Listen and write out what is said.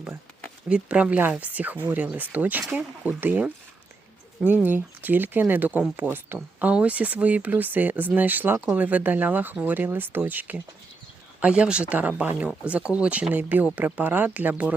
Відправляю всі хворі листочки куди? Ні-ні, тільки не до компосту. А ось і свої плюси знайшла, коли видаляла хворі листочки. А я вже тарабаню заколочений біопрепарат для боротьби.